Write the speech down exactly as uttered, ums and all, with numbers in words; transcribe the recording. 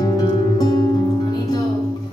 Bonito.